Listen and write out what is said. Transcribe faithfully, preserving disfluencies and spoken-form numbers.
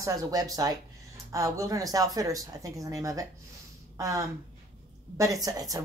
Has a website, uh, Wilderness Outfitters, I think is the name of it. Um, but it's a, it's a